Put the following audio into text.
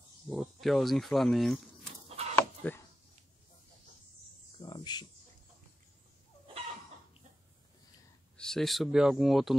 Outro piauzinho Flamengo. Cá, bichinho. Se subir algum outro.